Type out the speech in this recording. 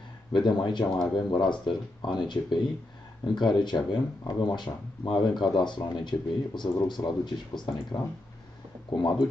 Vedem aici mai avem raster ANCPI, în care ce avem? Avem așa, mai avem cadastru ANCPI, o să vă rog să-l aduceți și pe ăsta în ecran. Cum aduce?